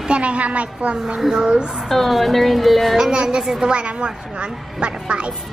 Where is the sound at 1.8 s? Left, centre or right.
Centre.